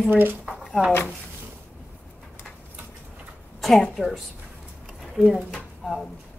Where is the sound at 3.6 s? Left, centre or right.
Centre.